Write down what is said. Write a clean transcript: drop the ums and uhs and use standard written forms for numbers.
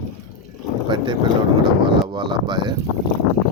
పట్టే పిల్లోడు కూడా వాళ్ళ అబ్బాయే.